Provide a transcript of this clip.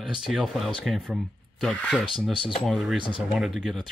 STL files came from Doug Cliffs, and this is one of the reasons I wanted to get a